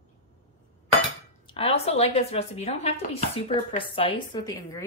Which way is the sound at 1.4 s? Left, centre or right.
Centre.